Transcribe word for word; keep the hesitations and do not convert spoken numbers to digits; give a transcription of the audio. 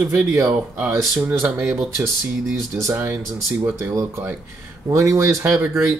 A video uh, as soon as I'm able to see these designs and see what they look like. Well, anyways, have a great